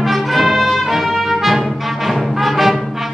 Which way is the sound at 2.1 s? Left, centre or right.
Centre.